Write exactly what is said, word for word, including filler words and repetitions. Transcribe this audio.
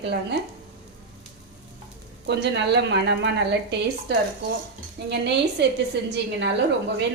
கொஞ்சம் நல்ல மணமாக நல்ல டேஸ்ட்டாக இருக்கும். நீங்கள் நெய் சேர்த்து செஞ்சீங்கனாலும் ரொம்பவே.